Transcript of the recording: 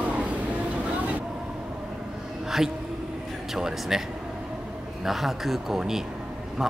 はい、今日はですね、那覇空港に、